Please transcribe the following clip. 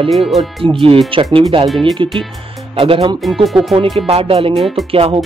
और ये चटनी भी डाल देंगे, क्योंकि अगर हम इनको कुक होने के बाद डालेंगे तो क्या होगा।